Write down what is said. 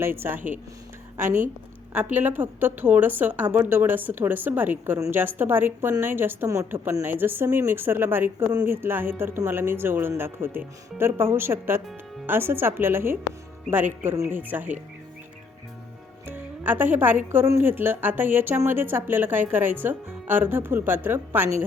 घालायचं आहे आणि आपल्याला फक्त थोडंसं आबडधोबड असं थोडंसं बारीक करून, जास्त बारीक पण नाही, जास्त मोठं पण नाही. जसं मी मिक्सरला बारीक करून घेतलं आहे तर तुम्हाला मी जवळून दाखवते. तर पाहू शकतात, असंच आपल्याला हे बारीक करून घ्यायचं आहे. आता हे बारीक करून घेतलं. आता याच्यामध्येच आपल्याला काय करायचं, अर्ध फुलपात्र पाणी.